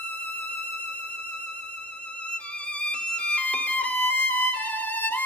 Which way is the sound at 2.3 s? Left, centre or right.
Left.